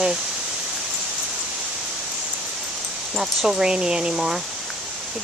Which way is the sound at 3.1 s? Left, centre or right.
Centre.